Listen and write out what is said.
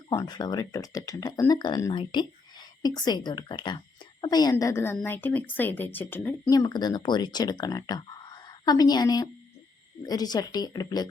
Cornflour ഇട്ട് കൊടുത്തിട്ടുണ്ട്. ഒന്ന് നന്നായിട്ട് മിക്സ് ചെയ്ത് കൊടുക്കാം കേട്ടോ. അപ്പോൾ എന്താ ഇത് നന്നായിട്ട് മിക്സ് ചെയ്ത് വെച്ചിട്ടുണ്ട്. ഇനി നമുക്കിതൊന്ന് പൊരിച്ചെടുക്കണം കേട്ടോ. അപ്പം ഞാൻ ഒരു ചട്ടി അടുപ്പിലേക്ക്.